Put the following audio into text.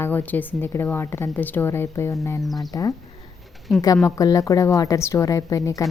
వచ్చేసింది. ఇక్కడ వాటర్ అంతా స్టోర్ అయిపోయి ఉన్నాయన్నమాట. ఇంకా మొక్కల్లో కూడా వాటర్ స్టోర్ అయిపోయినాయి.